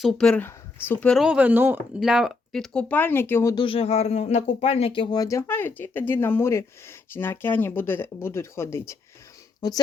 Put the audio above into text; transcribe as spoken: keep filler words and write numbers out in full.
Супер, суперове, но для під купальник його дуже гарно. На купальник його одягають, і тоді на морі чи на океані будуть, будуть ходити. Оце.